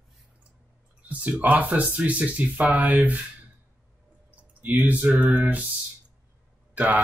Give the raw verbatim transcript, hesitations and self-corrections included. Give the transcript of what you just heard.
Let's do Office three sixty-five users dot.